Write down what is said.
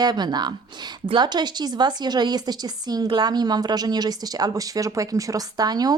Dla części z Was, jeżeli jesteście singlami, mam wrażenie, że jesteście albo świeżo po jakimś rozstaniu,